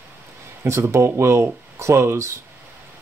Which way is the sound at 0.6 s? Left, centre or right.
Right.